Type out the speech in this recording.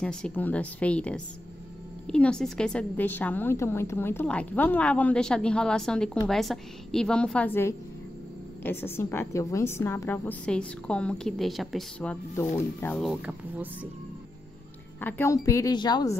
Nas segundas-feiras. E não se esqueça de deixar muito, muito, muito like. Vamos lá, vamos deixar de enrolação de conversa e vamos fazer essa simpatia. Eu vou ensinar pra vocês como que deixa a pessoa doida, louca por você. Aqui é um pires já usado.